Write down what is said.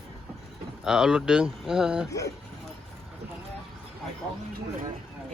เอารถดึงเออ